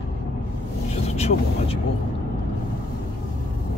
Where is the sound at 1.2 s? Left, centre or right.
Left.